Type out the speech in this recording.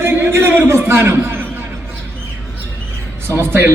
ഏതെങ്കിലും ഒരു പ്രസ്ഥാനം സമസ്തയല്ല.